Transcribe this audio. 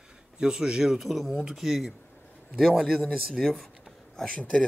E eu sugiro a todo mundo que dê uma lida nesse livro, acho interessante.